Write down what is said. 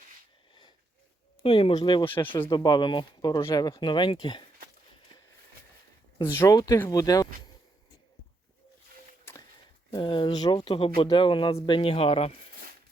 Ну і, можливо, ще щось додамо по рожевих новенькі. З жовтого буде у нас Бенігара.